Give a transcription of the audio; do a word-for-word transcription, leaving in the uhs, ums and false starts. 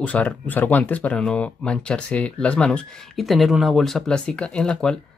Usar, usar guantes para no mancharse las manos y tener una bolsa plástica en la cual